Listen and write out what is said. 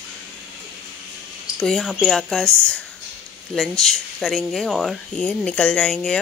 तो यहाँ पे आकाश लंच करेंगे और ये निकल जाएंगे।